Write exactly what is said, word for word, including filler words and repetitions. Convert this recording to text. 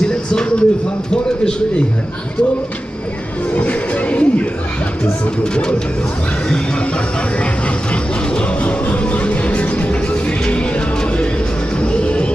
Die letzte Runde, wir fahren volle Geschwindigkeit. Achtung! Ihr habt es so gewollt.